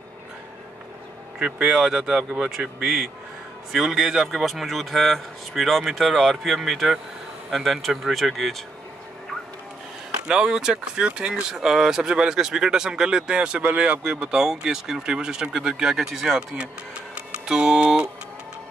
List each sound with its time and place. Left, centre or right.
1.4 s speech: centre
10.2 s speech: centre
16.3 s speech: centre